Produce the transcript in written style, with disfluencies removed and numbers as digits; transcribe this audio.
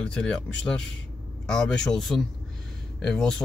Kaliteli yapmışlar. A5 olsun, Volkswagen.